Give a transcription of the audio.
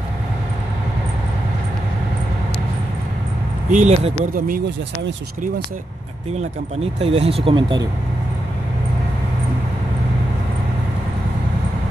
Y les recuerdo, amigos, ya saben, suscríbanse, activen la campanita y dejen su comentario.